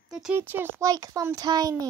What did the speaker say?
The teachers like them tiny.